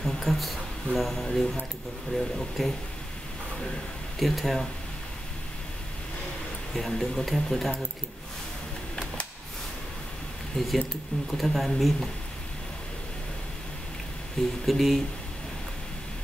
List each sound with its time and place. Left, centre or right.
0.0 s a sound: centre
0.9 s speech: centre
4.2 s speech: centre
6.7 s speech: centre
10.6 s speech: centre
11.3 s speech: centre
14.4 s speech: centre
14.7 s speech: centre